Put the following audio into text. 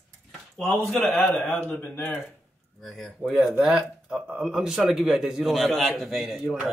Well, I was gonna add an ad lib in there. Right here. Well, yeah, that I'm just trying to give you ideas. You don't have to activate it. You don't have.